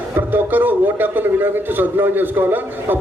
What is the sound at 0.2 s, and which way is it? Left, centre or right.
A man's voice, right.